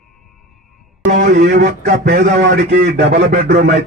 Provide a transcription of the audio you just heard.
ఏ ఒక్క పేదవాడికి double bedroom అయితే.